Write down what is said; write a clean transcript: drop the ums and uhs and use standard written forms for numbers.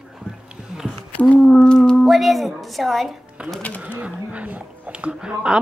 What is it, son?